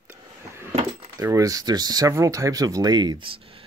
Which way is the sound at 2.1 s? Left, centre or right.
Right.